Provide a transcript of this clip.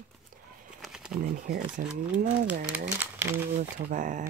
And then here is another little bag.